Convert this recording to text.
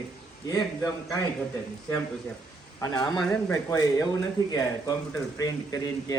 એકદમ કાંઈ ઘટે નહીં, same to same. અને આમાં છે ને ભાઈ, કોઈ એવું નથી કે કોમ્પ્યુટર પ્રિન્ટ કરીને કે.